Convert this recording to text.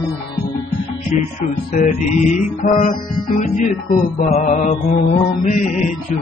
शिशु सरीखा तुझको बाहों में।